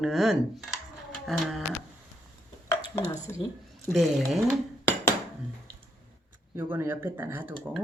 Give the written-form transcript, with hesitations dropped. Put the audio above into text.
나스리. 네. 요거는 옆에다 놔두고.